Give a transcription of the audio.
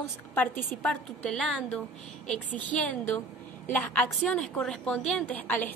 Participar tutelando, exigiendo las acciones correspondientes al